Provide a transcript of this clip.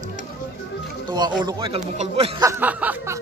Tuwa ulo ko eh, kalbong-kalbo eh.